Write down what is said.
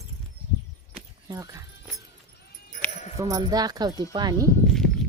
हो का, तुम्हाला दाखवते पाणी.